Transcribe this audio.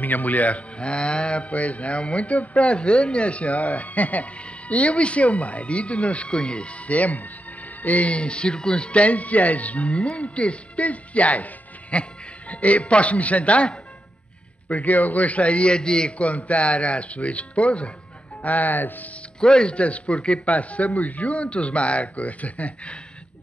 Minha mulher. Ah, pois não. Muito prazer, minha senhora. Eu e seu marido nos conhecemos em circunstâncias muito especiais. Posso me sentar? Porque eu gostaria de contar à sua esposa as coisas por que passamos juntos, Marcos.